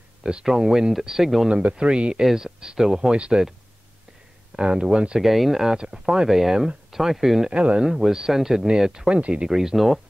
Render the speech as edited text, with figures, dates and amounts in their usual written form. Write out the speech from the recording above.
The strong wind signal number 3 is still hoisted. And once again at 5 a.m., Typhoon Ellen was centered near 20 degrees north.